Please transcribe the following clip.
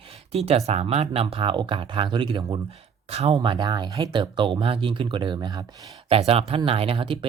ที่จะสามารถนำพาโอกาสทางธุรกิจของคุณเข้ามาได้ให้เติบโตมากยิ่งขึ้นกว่าเดิมนะครับ แต่สำหรับท่านไหนนะครับที่เป็น